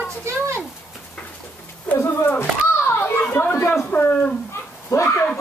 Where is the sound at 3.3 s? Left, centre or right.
Left.